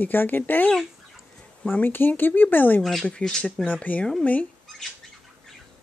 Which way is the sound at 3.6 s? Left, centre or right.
Left.